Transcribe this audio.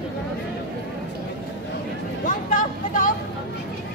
Langkah tegak.